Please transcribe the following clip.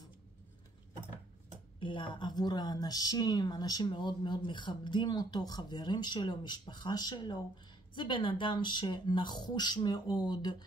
עבור האנשים, אנשים מאוד מאוד מכבדים אותו, חברים שלו, משפחה שלו. זה בן אדם שנחוש מאוד.